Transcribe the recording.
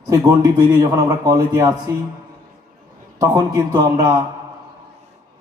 সেই গণ্ডি পেরিয়ে যখন আমরা কলেজে আসি, তখন কিন্তু আমরা।